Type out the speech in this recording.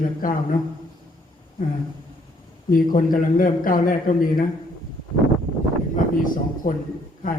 ละก้าวเนาะ มีคนกำลังเริ่มก้าวแรกก็มีนะ เห็นว่ามีสองคนค่าย